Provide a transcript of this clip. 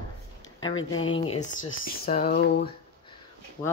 Everything is just so well.